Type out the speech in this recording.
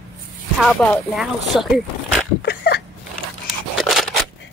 How about now, sucker?